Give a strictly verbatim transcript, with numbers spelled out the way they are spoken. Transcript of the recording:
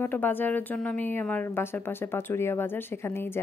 ছোটখাটো বাজারের জন্য আমি আমার বাসার পাশে পাচুরিয়া বাজার, সেখানেই যাই।